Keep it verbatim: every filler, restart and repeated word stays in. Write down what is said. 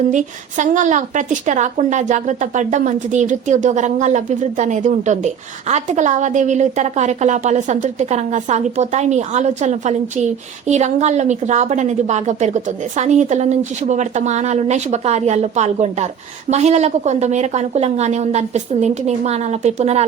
ఉంది. సంఘంలో ప్రతిష్ట రాకుండా జాగ్రత్త పడడం మంచిది. వృత్తి ఉద్యోగ రంగాల్లో అభివృద్ధి అనేది ఉంటుంది. ఆర్థిక లావాదేవీలు, ఇతర కార్యకలాపాలు సంతృప్తికరంగా సాగిపోతాయి. మీ ఆలోచనలు ఫలించి ఈ రంగాల్లో మీకు రాబడి అనేది బాగా పెరుగుతుంది. సన్నిహితుల నుంచి శుభవర్తమానాలు ఉన్నాయి. శుభకార్యాల్లో పాల్గొంటారు. మహిళలకు కొంతమేరకు అనుకూలంగానే ఉందనిపిస్తుంది. ఇంటి నిర్మాణాలపై పునరా.